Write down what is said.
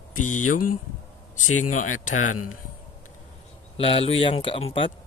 Bium Singoedan. Lalu yang keempat